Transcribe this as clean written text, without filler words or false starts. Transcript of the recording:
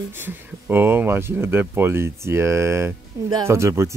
O mașină de poliție. Da. Sau cel puțin.